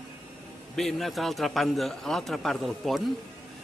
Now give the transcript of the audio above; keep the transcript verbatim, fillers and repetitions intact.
Bé, hem anat a l'altra part, de, a l'altra part del pont.